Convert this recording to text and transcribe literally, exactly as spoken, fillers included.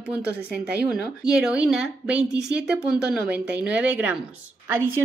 punto sesenta y uno y heroína veintisiete punto noventa y nueve gramos. Adicionalmente,